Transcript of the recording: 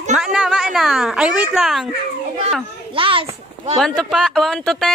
Mana, mana. Ay, wait lang. Last. 1 to 10.